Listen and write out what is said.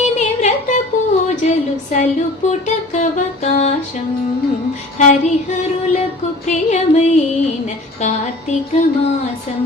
వ్రత పూజలు సలుపుటకవకాశం, హరిహరులకు ప్రియమైన కార్తీక మాసం.